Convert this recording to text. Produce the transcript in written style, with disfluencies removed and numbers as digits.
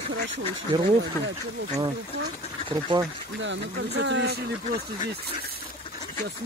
Хорошо очень. Перловку? Да, перловку, крупа. Крупа. Да, но мы что-то решили просто здесь сейчас.